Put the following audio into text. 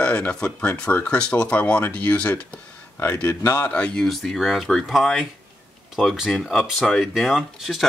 And a footprint for a crystal if I wanted to use it. I did not. I used the Raspberry Pi. Plugs in upside down. It's just